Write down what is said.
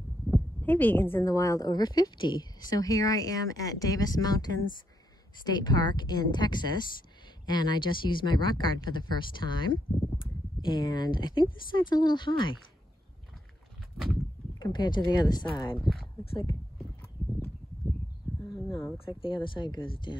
Hey, Vegans in the Wild over 50. So here I am at Davis Mountains State Park in Texas, and I just used my RockGARD for the first time. And I think this side's a little high compared to the other side. Looks like, I don't know, looks like the other side goes down.